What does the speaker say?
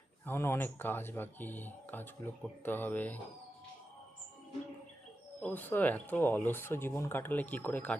এখনও অনেক কাজ বাকি, কাজগুলো করতে হবে। অবশ্য এত অলস্য জীবন কাটালে কী করে কাজ।